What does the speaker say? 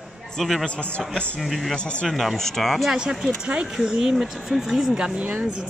So, wir haben jetzt was zu essen. Vivi, was hast du denn da am Start? Ja, ich habe hier Thai-Curry mit 5 Riesengarnelen. Sieht